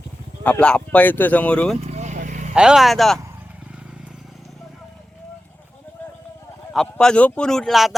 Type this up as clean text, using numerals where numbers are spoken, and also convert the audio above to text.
आपला आप्पा येतोय समोरून. अयो आता आप्पा झोपून उठला आता.